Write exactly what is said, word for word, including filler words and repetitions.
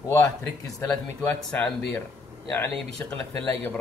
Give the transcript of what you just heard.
وات، ركز ثلاثمية وات تسعة امبير، يعني بيشغل لك ثلاجه.